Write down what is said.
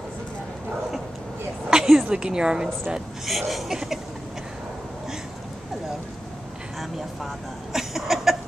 He's licking your arm instead. Hello. I'm your father.